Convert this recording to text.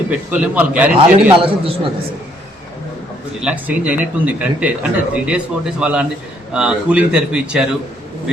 పెట్టుకోలేము, వాళ్ళు guarantee. Already 4 లక్షలు తీసుకున్నారు కదా sir. 3 lakhs change అయినట్టుంది, కరెక్టే. అంటే 3 డేస్ 4 డేస్ వాళ్ళ కూలింగ్ థెరపీ ఇచ్చారు.